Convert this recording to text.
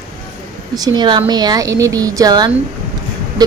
Di sini rame ya. Ini di jalan.